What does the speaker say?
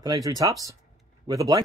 93 Topps with a blank.